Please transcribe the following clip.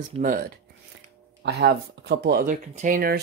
Mud. I have a couple other containers.